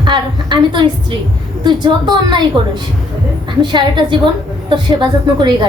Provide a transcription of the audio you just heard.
আর আমি তোর স্ত্রী, তুই যত অন্যায় করিস আমি সারাটা জীবন তোর সেবা যত্ন করেই।